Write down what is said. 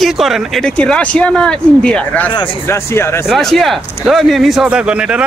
কি করেন? এটা কি রাশিয়া না ইন্ডিয়া? রাশিয়া। রাশিয়া। আমি মিছা কথা কন, এটা।